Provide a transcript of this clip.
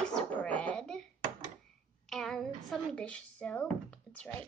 Bread and some dish soap. It's right.